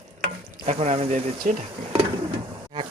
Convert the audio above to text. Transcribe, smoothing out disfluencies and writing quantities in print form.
এখন আমি দিয়ে দিচ্ছি ঢাকনা।